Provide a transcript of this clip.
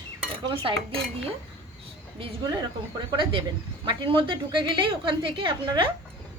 এরকম সাইড দিয়ে দিয়ে বীজগুলো এরকম করে করে দেবেন। মাটির মধ্যে ঢুকে গেলেই ওখান থেকে আপনারা।